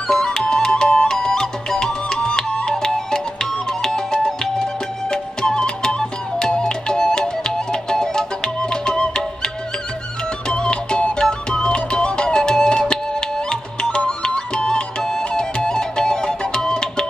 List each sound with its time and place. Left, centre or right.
0.1 s music: centre
10.5 s music: centre